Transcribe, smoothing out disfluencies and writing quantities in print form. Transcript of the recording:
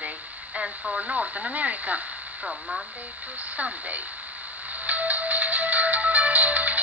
And for Northern America from Monday to Sunday.